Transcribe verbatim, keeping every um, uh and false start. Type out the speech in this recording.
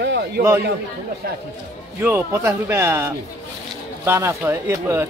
ल यो यो पचास रुपियाँ दाना छ, ए।